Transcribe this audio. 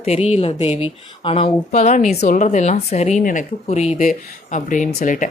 தெரியல தேவி. ஆனால் இப்போ தான் நீ சொல்கிறதெல்லாம் சரின்னு எனக்கு புரியுது அப்படின்னு சொல்லிட்டு.